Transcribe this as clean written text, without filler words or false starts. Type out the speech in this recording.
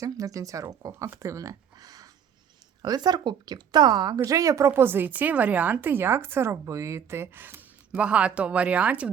До кінця року. Активне. Лицар кубків. Так, вже є пропозиції, варіанти, як це робити. Багато варіантів.